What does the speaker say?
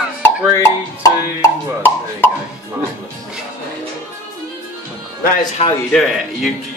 3, 2, 1. There you go. Marvellous. That is how you do it. You